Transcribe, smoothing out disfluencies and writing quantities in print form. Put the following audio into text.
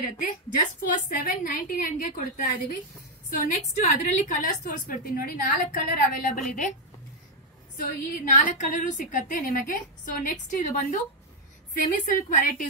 ಇರುತ್ತೆ. Just for 799ಗೆ ಕೊಡ್ತಾ ಇದೀವಿ. ಸೊ ನೆಕ್ಸ್ಟ್ ಅದರಲ್ಲಿ ಕಲರ್ಸ್ ತೋರಿಸ್ಬಿಡ್ತೀನಿ ನೋಡಿ. ನಾಲ್ಕು ಕಲರ್ ಅವೈಲಬಲ್ ಇದೆ. ಸೊ ಈ ನಾಲ್ಕು ಕಲರು ಸಿಕ್ಕತ್ತೆ ನಿಮಗೆ. ಸೊ ನೆಕ್ಸ್ಟ್ ಇದು ಬಂದು semi silk variety.